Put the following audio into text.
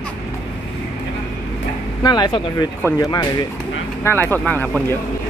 หน้าไลฟ์สดนะพี่คนเยอะมากเลยพี่ หน้าไลฟ์สดมากครับคนเยอะ